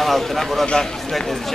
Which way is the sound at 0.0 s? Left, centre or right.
Centre.